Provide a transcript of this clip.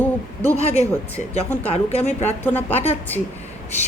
দুভাগে হচ্ছে। যখন কারুকে আমি প্রার্থনা পাঠাচ্ছি,